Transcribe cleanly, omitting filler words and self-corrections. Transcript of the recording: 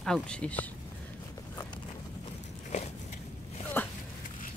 Ouds is.